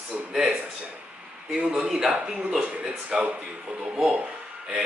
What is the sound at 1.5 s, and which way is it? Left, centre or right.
Speech, centre.